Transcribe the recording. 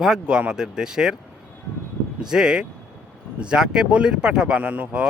দুর্ভাগ্য আমাদের দেশের যে যাকে বলির পাঠা বানানো হয়।